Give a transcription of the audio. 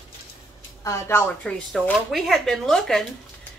Dollar Tree store. We had been looking.